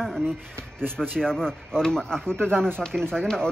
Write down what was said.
अनि त्यसपछि अब अरूमा आफू त जान सकिन सकेन।